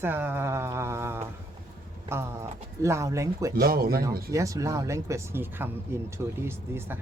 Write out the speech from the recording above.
Lao language. Lao language. Yes, Lao language. He come into this.